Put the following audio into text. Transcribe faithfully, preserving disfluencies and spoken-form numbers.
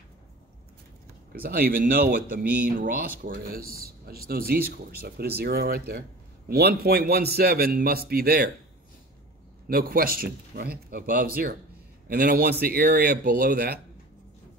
Because I don't even know what the mean raw score is. I just know z-score, so I put a zero right there. one point one seven must be there. No question, right? Above zero. And then I want the area below that.